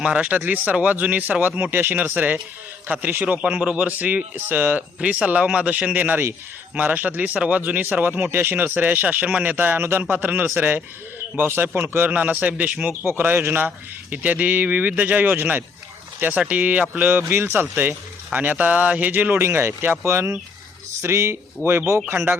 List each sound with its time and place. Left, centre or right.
0.0 s speech: right
3.3 s speech: centre
4.9 s speech: right
13.1 s speech: right
13.7 s speech: right
17.1 s speech: right
18.3 s speech: right
20.1 s speech: right